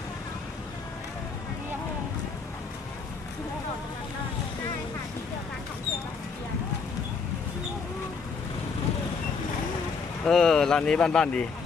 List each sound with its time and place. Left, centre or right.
10.2 s speech: centre